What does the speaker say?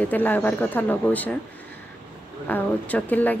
ଯେତେ ଲାଗ୍ବାର୍ କଥା ଲଗଉଛେଁ। ଆଉ ଚକିଲ୍ ଲାଗି।